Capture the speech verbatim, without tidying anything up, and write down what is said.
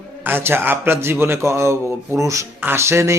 আচ্ছা, আপনার জীবনে ক- পুরুষ আসেনি?